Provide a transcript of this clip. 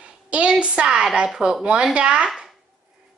Inside I put 1 dot,